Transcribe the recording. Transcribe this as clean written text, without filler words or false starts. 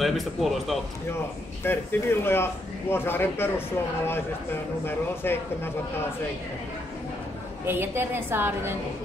Ja mistä puolueesta olet? Joo, Pertti Villoja Vuosaaren perussuomalaisista ja numero on 707. Eija Teren Saarinen.